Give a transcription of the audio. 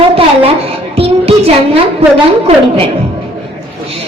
তাআলা তিনটি জান্নাত প্রদান করিবেন।